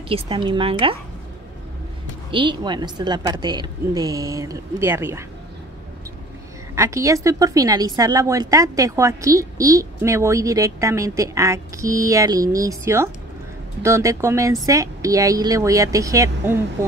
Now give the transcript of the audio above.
Aquí está mi manga. Y bueno, esta es la parte de arriba. Aquí ya estoy por finalizar la vuelta. Tejo aquí y me voy directamente aquí al inicio donde comencé y ahí le voy a tejer un punto.